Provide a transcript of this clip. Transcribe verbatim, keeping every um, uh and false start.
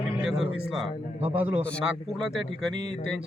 बिबट्या जर दिसला तर नागपूरला त्या ठिकाणी त्यांची.